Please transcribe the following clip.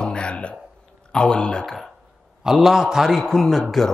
ነው ያለው። አወለቀ። አላህ ታሪኩን ነገረው።